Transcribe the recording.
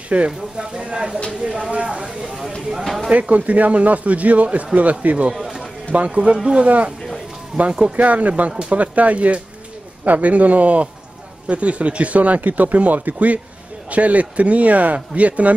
E continuiamo il nostro giro esplorativo. Banco verdura, banco carne, banco frattaglie. Ah, vendono, avete visto, ci sono anche i topi morti. Qui c'è l'etnia vietnamita.